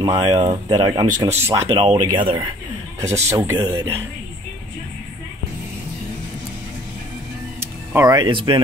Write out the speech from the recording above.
I'm just gonna slap it all together because it's so good. All right, it's been